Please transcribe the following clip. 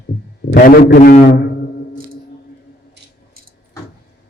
ತಾಲೂಕಿನ.